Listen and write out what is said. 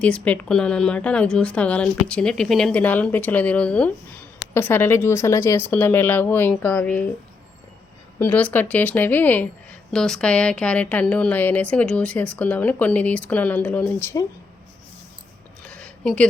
తీసి పెట్టుకున్నాను అనమాట. నాకు జ్యూస్ తాగాలనిపించింది, టిఫిన్ ఏం తినాలనిపించలేదు ఈరోజు. సరేలే జ్యూస్ అన్నా చేసుకుందాం ఎలాగో, ఇంకా అవి ముందు రోజు కట్ చేసినవి దోసకాయ క్యారెట్ అన్నీ ఉన్నాయి అనేసి ఇంకా జ్యూస్ చేసుకుందామని కొన్ని తీసుకున్నాను అందులో నుంచి. ఇంక.